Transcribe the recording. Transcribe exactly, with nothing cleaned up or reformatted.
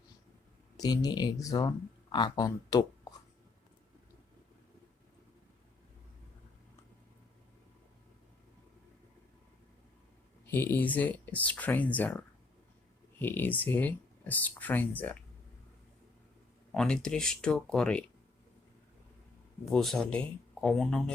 তিনি একজন আগন্তুক। He is a stranger. He is a stranger. অনির্দিষ্ট করে বোঝালে কমন নাউনের।